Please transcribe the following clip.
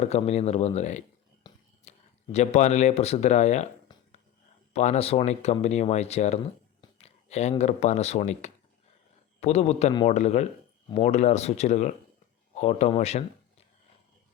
Company നിർബന്ധിതരായി. ജപ്പാനിലെ പ്രസിദ്ധരായ Panasonic കമ്പനിയുമായി ചേർന്ന് ആങ്കർ പാനസോണിക് പുതുപുത്തൻ മോഡലുകൾ, മോഡുലാർ സ്വിച്ചുകൾ, ഓട്ടോമേഷൻ.